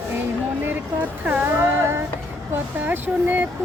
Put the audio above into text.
এই মনের কথা কথা শুনে।